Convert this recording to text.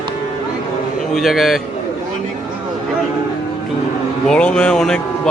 ওই জায়গায় একটু গরমে অনেক।